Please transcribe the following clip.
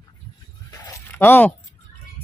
Oh.